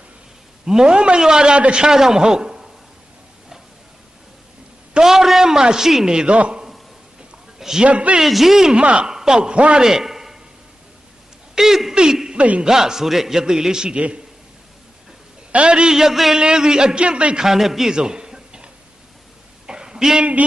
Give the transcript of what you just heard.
မိုးမရွာတာတခြားကြောင့်မဟုတ်၊ တောထဲမှာရှိနေသော ရသေ့ကြီးမှပေါက်ဖွားတဲ့ ဣသိသိင်္ဂဆိုတဲ့ ရသေ့လေးရှိတယ်။ အဲ့ဒီရသေ့လေးသည် အကျင့်သိက္ခာနဲ့ပြည့်စုံ ပြင်းပြ